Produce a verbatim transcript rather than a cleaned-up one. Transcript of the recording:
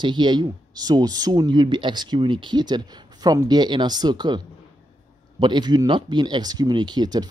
To hear you. So soon you'll be excommunicated from their inner circle. But if you're not being excommunicated